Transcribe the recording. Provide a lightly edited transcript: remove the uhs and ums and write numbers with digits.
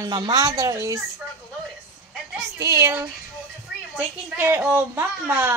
My mother is still taking care of Makmak.